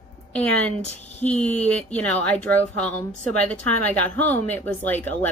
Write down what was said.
And he, you know, I drove home. So by the time I got home, it was like 11.